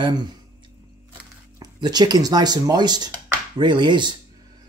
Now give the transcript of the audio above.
The chicken's nice and moist, really is.